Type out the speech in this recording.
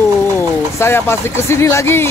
Saya pasti kesini lagi.